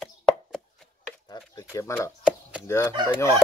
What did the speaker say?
ผักก็เก็บมาแล้ว เดี๋ยวใบยอ